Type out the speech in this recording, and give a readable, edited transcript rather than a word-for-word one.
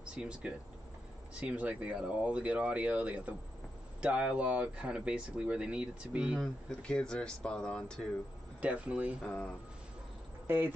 Seems good. Seems like they got all the good audio, they got the dialogue kind of basically where they need it to be. Mm-hmm. The kids are spot on too. Definitely. A.